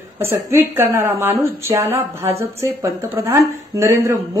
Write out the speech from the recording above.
असं ट्विट करणारा माणूस, ज्याला भाजपचे पंतप्रधान नरेंद्र मोदी.